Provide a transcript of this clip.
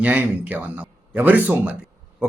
అన్యాయం ఇంకేమన్నా? ఎవరి సొమ్మది?